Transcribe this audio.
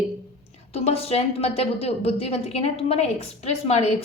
ತುಂಬ ಸ್ಟ್ರೆಂತ್ ಮತ್ತು ಬುದ್ಧಿವಂತಿಕೆನ ತುಂಬಾ ಎಕ್ಸ್ಪ್ರೆಸ್ ಮಾಡಿ.